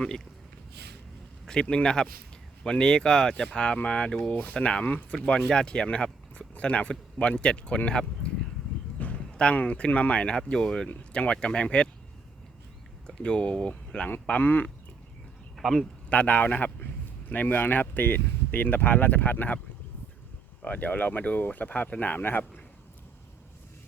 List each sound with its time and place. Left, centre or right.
1.7 s speech: centre
9.0 s a sound: left
9.3 s speech: left
10.8 s speech: left
13.1 s speech: centre
14.3 s speech: left
15.5 s a man's voice: centre
16.0 s speech: left
20.7 s speech: left